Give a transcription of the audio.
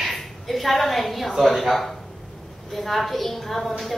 F sharp ยังไงอย่างนี้เหรอ สวัสดีครับ สวัสดีครับชื่ออิงครับวันนี้จะ